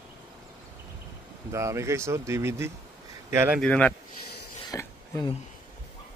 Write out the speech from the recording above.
Ang dami guys, oh, DVD. Kaya lang, di na natin. Ayan, oh.